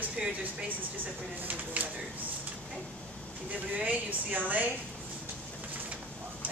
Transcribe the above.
Periods or spaces to separate individual letters. Okay. UWA, UCLA.